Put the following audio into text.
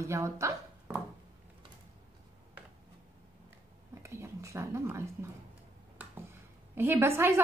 እያወጣን መቀየር እንችላለን ማለት ነው። ይሄ በ size።